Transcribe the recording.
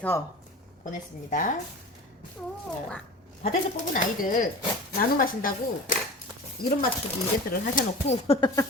더 보냈습니다. 우와. 밭에서 뽑은 아이들 나눔 하신다고 이름 맞추기 이벤트를 하셔놓고.